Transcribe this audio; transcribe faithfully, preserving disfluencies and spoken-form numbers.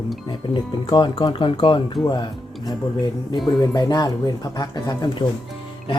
นะเป็นหนึกเป็นก้อนก้อนก้อนก้อนทั่วนะบริเวณในบริเวณใบหน้าหรือบริเวณพระพักตร์นะครับท่านผู้ชม นะฮะ